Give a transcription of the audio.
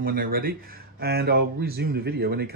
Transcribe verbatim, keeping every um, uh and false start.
When they're ready, and I'll resume the video when they come.